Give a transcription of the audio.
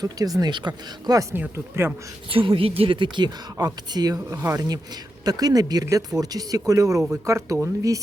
Знижка. Класні тут прям в цьому відділі такі акції гарні. Такий набір для творчості, кольоровий картон.